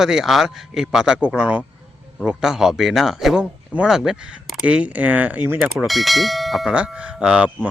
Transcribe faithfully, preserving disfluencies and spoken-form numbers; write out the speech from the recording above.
আর এই পাতা কোঁকড়ানো রোগটা হবে না। এবং মনে রাখবেন, এই ইমিডাক্লোপ্রিডটি আপনারা।